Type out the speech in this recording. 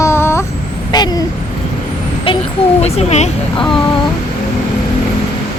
อ๋อ เป็นครูใช่ไหมอ๋อ